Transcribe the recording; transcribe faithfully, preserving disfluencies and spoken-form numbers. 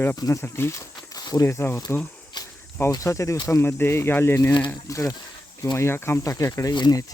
आपणासाठी पुरेसा होतो. पावसाच्या दिवसामध्ये या लेण्याकडं किंवा या खांबटाक्याकडे येण्याची.